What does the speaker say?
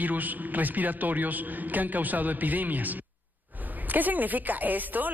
Virus respiratorios que han causado epidemias. ¿Qué significa esto?